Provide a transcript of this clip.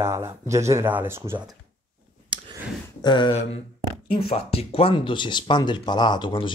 Generale, scusate. Infatti, quando si espande il palato, quando si